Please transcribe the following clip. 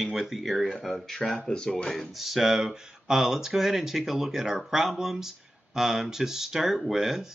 With the area of trapezoids. So let's go ahead and take a look at our problems. To start with,